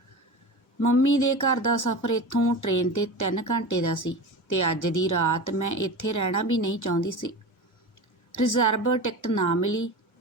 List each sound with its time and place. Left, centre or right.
1.2 s speech: left
8.4 s speech: left